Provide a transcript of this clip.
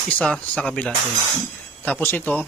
Isa sa kabila din. Tapos ito,